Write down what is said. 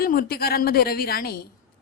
मूर्तिकारांमध्ये Ravi Rane.